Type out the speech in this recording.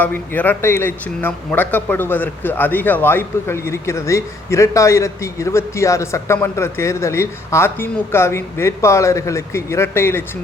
இரட்டை இலை சின்னம் முடக்கப்படுவதற்கு அதிக வாய்ப்புகள் இருக்கிறது. 2026 சட்டமன்ற தேர்தலில் அதிமுகவின் வேட்பாளர்களுக்கு இரட்டை இலை சின்னம்.